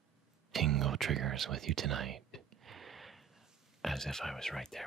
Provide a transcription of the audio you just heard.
tingle triggers with you tonight, as if I was right there.